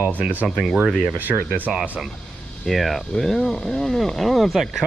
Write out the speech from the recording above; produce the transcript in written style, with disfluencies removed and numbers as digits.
Into something worthy of a shirt this awesome. Yeah, well, I don't know. I don't know if that cut.